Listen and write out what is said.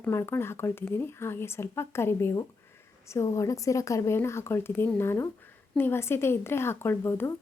ಮಾಡ್ಕೊಂಡು ಹಾಕ್ಕೊಳ್ತಿದ್ದೀನಿ. ಹಾಗೆ ಸ್ವಲ್ಪ ಕರಿಬೇವು. ಸೊ ಒಣಗಿಸಿರೋ ಕರಿಬೇವನ್ನ ಹಾಕ್ಕೊಳ್ತಿದ್ದೀನಿ ನಾನು. ನೀವು ಹಸಿದೇ ಇದ್ದರೆ ಹಾಕ್ಕೊಳ್ಬೋದು.